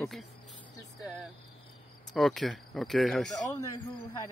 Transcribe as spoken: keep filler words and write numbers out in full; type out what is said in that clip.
Okay. This is just uh, Okay, okay. I the owner who had.